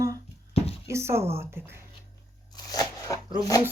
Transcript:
І салатик. Роблю.